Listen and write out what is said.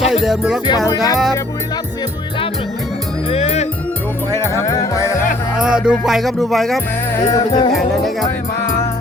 ใช่เดิมรักฟังครับ เสียบุรีรัมย์เสียบุรีรัมย์ ดูไฟนะครับดูไฟนะครับ ดูไฟครับดูไฟครับนี่ก็บรรยากาศแล้วนะครับ มา